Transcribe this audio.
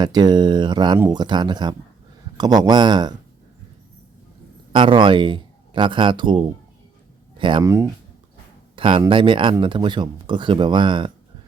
เจอร้านหมูกระทะนะครับ เขาบอกว่า อร่อยราคาถูก แถม ทานได้ไม่อั้นนะท่านผู้ชมก็คือแบบว่า